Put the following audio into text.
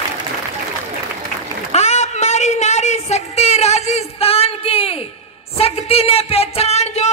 आप मारी नारी शक्ति राजस्थान की शक्ति ने पहचान जो।